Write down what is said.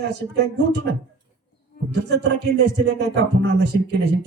असेल काय गोठ नाही. कुठं जत्रा केली असतील, काय कापून आला असेल, केली असेल.